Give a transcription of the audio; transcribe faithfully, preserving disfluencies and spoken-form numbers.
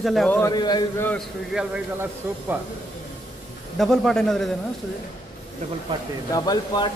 Story wise, visual wise ಎಲ್ಲ super. Double part ಏನಾದರೂ ಇದೆನಾ? Double part. Double part.